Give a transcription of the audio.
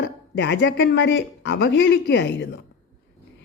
രാജാക്കന്മാരെ അവഹേളിക്കുകയായിരുന്നു.